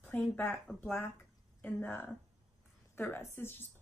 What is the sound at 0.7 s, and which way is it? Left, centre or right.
A woman's voice, left.